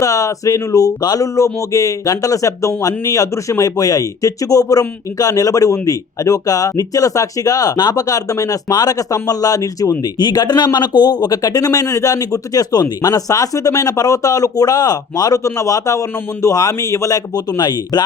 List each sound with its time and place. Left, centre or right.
0.0 s speech: left
10.0 s speech: left